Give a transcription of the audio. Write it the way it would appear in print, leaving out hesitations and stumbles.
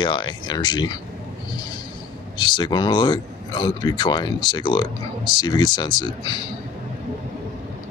AI energy. Just take one more look. I'll be quiet and take a look. See if you can sense it.